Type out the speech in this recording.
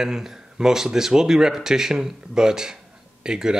And most of this will be repetition, but a good